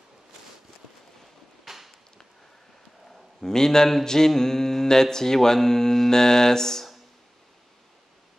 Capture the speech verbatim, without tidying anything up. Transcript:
من الجنة والناس.